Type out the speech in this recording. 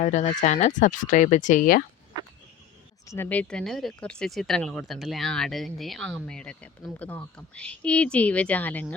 എല്ലാവരും ഒന്ന് channel subscribe ചെയ്യുക. ഫസ്റ്റ് പേജിൽ തന്നെ ഒരു കുറച്ച് ചിത്രങ്ങൾ കൊടുത്തിട്ടുണ്ടല്ലേ, ആടിന്റെയും ആമയുടെ ഒക്കെ. അപ്പം നമുക്ക് നോക്കാം. ഈ ജീവജാലങ്ങൾ.